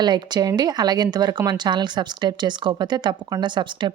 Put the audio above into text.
Like చేయండి. అలాగే ఇంతవరకు మన ఛానల్కి సబ్స్క్రైబ్ చేసుకోకపోతే తప్పకుండా సబ్స్క్రైబ్.